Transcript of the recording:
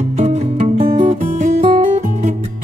(no speech)